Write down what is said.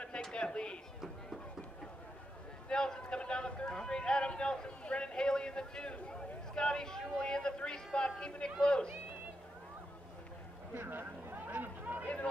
Take that lead. Nelson's coming down the third straight. Adam Nelson, Brennan Haley in the 2. Scotty Shuli in the 3 spot, keeping it close. In